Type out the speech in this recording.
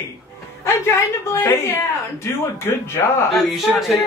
I'm trying to blend down. Do a good job. Ooh, you should take.